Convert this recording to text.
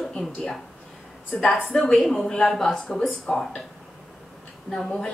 India. So that's the way Mohanlal Bhaskar was caught. Now Mohanlal